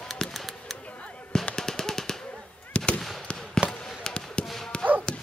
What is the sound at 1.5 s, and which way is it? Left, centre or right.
Machine gun, centre.